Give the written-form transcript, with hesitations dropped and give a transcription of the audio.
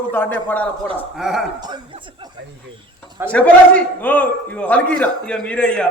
అంటే పడాల పోడా. చెప్పరాసి. ఓ ఇగో. పలికిరా. ఇక మీరే ఇయ్యాలి.